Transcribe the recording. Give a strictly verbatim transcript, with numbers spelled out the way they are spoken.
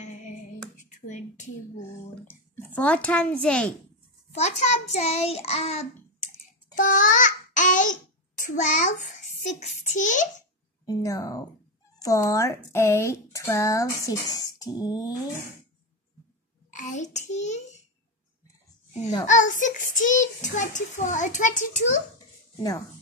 Twenty-one. Four times eight. Four times eight, um, four, eight, twelve, sixteen. No. Four, eight, twelve, sixteen. Eighteen. No. Oh, sixteen, twenty-four, uh, twenty-two. No.